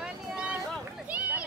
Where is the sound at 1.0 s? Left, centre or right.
Centre.